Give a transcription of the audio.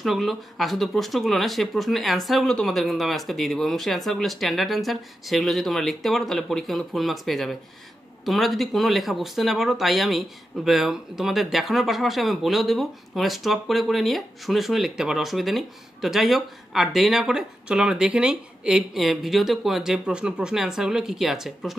প্রশ্নগুলো, আর শুধু প্রশ্নগুলো না, সেই প্রশ্নের অ্যান্সারগুলো তোমাদের কিন্তু আমি আজকে দিয়ে দেবো, এবং সেই অ্যান্সারগুলো স্ট্যান্ডার্ড অ্যান্সার, সেগুলো যদি তোমরা লিখতে পারো তাহলে পরীক্ষা কিন্তু ফুল মার্কস পেয়ে যাবে। তোমরা যদি কোনো লেখা বুঝতে না পারো, তাই আমি তোমাদের দেখানোর পাশাপাশি আমি বলেও দেবো, তোমরা স্টপ করে করে নিয়ে শুনে শুনে লিখতে পারো, অসুবিধা নেই। তো যাই হোক, আর দেরি না করে চলো আমরা দেখে নেই এই ভিডিওতে যে প্রশ্ন অ্যান্সারগুলো কী কী আছে। প্রশ্ন।